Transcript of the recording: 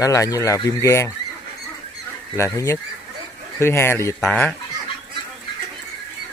Đó là như là viêm gan là thứ nhất, thứ hai là dịch tả.